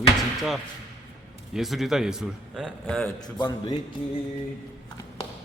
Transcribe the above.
여기 진짜 예술이다 예술. 예, 주방도 있지.